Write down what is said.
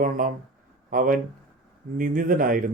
അവൻ നിന്ദിതനായിരുന്നു.